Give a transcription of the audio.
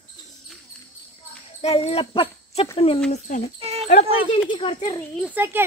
നല്ല പച്ചപ്പ് നിന്ന സ്ഥലം. അവിടെ പോയിട്ട് എനിക്ക് കുറച്ച് റീൽസൊക്കെ.